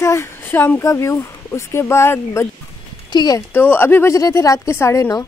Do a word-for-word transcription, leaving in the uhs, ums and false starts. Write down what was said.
था शाम का व्यू। उसके बाद बज... ठीक है, तो अभी बज रहे थे रात के साढ़े नौ।